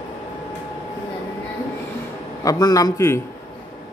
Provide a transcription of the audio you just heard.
আপনার নাম কি?